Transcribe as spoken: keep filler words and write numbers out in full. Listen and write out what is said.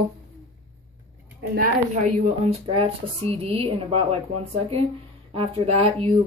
And that is how you will unscratch a C D in about like one second. After that, you